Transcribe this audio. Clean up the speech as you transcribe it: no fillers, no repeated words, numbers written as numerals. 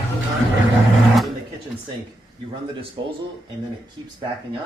In the kitchen sink, you run the disposal and then it keeps backing up.